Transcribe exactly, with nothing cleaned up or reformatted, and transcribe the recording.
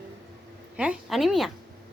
হ্যাঁ, অ্যানিমিয়া।